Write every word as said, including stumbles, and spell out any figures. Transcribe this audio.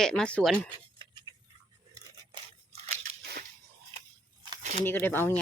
มาสวน วันนี้ก็ได้มาเอาหญ้า